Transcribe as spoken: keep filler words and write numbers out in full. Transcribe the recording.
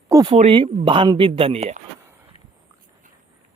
কুফরি বানবিদ্যা নিয়ে।